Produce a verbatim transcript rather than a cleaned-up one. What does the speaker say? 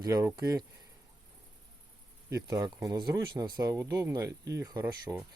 Для руки. І так, воно зручно, все удобно і хорошо.